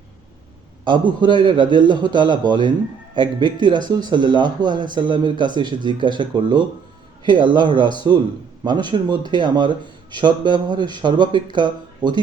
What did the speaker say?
আবু হুরায়রা রাদিয়াল্লাহু তাআলা বলেন, এক ব্যক্তি রাসূল সাল্লাল্লাহু আলাইহি সাল্লামের কাছে এসে জিজ্ঞাসা করল, হে আল্লাহর রাসূল, মানুষের মধ্যে আমার সদ্ব্যবহারের সর্বাপেক্ষা অধিক।